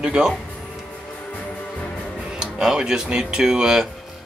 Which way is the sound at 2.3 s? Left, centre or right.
Centre.